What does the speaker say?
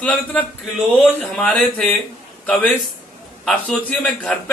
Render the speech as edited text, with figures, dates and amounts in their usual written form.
मतलब इतना क्लोज हमारे थे कविश। आप सोचिए, मैं घर पे।